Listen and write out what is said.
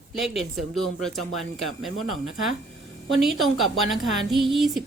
เลขเด่นเสริมดวงประจำวันกับแม่มดหน่องนะคะ วันนี้ตรงกับวันอังคารที่